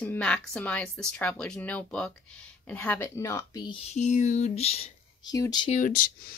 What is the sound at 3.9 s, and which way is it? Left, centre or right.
Speech, left.